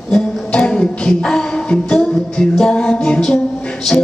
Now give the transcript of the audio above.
Look Turn the key I look down at you.